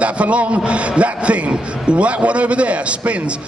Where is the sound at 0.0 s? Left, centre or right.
Right.